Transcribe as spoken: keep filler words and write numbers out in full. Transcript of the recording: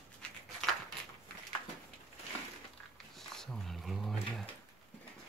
So, dann wollen wir mal hier.